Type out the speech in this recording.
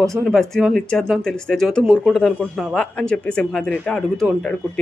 కోసం బస్తీ వాళ్ళని ఇచ్చేద్దాం తెలిస్తే జ్యోతి ఊరుకుంటుంది అనుకుంటున్నావా అని చెప్పి సింహాద్రి అయితే అడుగుతూ ఉంటాడు కుట్టి.